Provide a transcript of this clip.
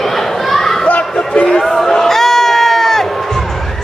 Rock the piece. Hey!